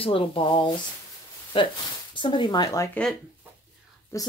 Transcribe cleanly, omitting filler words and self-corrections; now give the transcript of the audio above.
Little balls, but somebody might like it. This